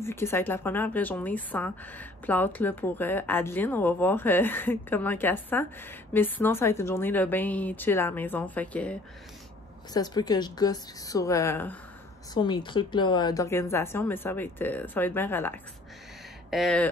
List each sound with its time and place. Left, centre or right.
0.0 s a woman's voice: centre
9.9 s a woman's voice: centre